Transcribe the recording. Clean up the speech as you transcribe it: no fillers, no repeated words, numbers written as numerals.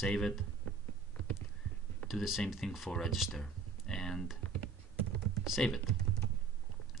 Save it. Do the same thing for register and save it.